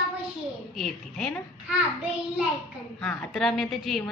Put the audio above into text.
येतील है ना? हा, बेल आयकन. हां, तर आम्ही आता जेवण.